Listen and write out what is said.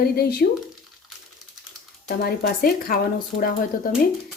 કરી દઈશું. તમારી પાસે ખાવાનો સોડા હોય તો તમે